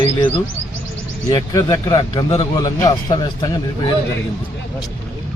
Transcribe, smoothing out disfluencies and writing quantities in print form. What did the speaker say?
లేదు. ఎక్కడిదక్కడ గందరగోళంగా అస్తవ్యస్తంగా నిలిపివేయడం జరిగింది.